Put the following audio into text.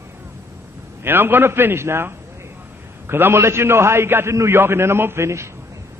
And I'm going to finish now, because I'm going to let you know how he got to New York, and then I'm going to finish.